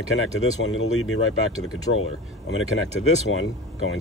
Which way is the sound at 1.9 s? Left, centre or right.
Left.